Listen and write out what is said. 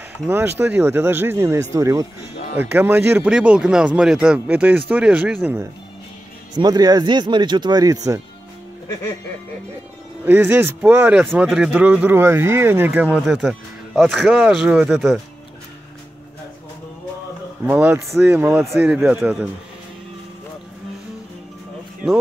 Ну а что делать? Это жизненная история. Вот командир прибыл к нам, смотри, это история жизненная. Смотри, а здесь, смотри, что творится. И здесь парят, смотри, друг друга веником вот это, отхаживают это. Молодцы, молодцы, ребята. Вот это. Ну,